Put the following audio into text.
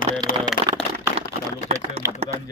तालुक्याचं मतदान.